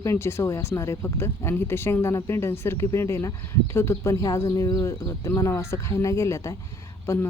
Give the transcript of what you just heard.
पेंडची सवय असणार आहे फक्त. आणि इथे शेंगदाणा पेंड आणि सरकी पेंड आहे ना ठेवतो, पण हे अजून म्हणावं असं खायना गेल्यात आहे पण.